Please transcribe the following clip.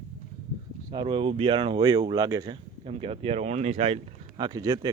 સારું એવું બિયારણ હોય એવું લાગે છે, કેમ કે અત્યારે ઓણની સાઈલ આખી જે તે.